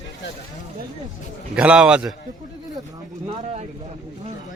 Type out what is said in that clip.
घाला आवाज.